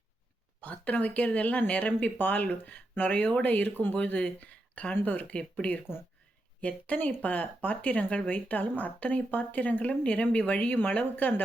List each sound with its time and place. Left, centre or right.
0.6 s speech: left
3.9 s speech: left